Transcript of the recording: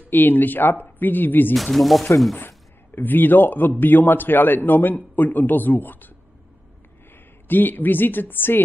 Ähnlich ab wie die Visite Nummer 5. Wieder wird Biomaterial entnommen und untersucht. Die Visite 10.